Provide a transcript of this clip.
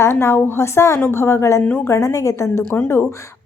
ನಾವು ಹೊಸ ಅನುಭವಗಳನ್ನು ಗಣನೆಗೆ ತಂದುಕೊಂಡು.